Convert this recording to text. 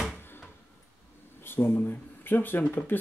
Сломанные. Все, всем подписывайтесь.